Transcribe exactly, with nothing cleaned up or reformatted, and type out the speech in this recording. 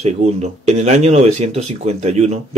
segundo. En el año novecientos cincuenta y uno,